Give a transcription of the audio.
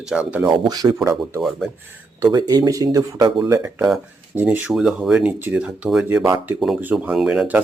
চান তাহলে অবশ্যই ফোঁটা করতে পারবেন। তবে এই মেশিন দিয়ে ফোঁটা করলে একটা জিনিস সুবিধা হবে, নিশ্চিত থাকতে হবে যে বাড়তি কোনো কিছু ভাঙবে না।